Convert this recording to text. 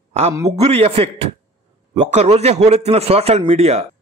ఆ ముగ్గురి ఎఫెక్ట్ ఒక్కరోజే హోరెత్తిన సోషల్ మీడియా.